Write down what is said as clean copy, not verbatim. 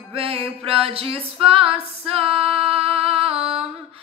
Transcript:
Bem pra disfarçar.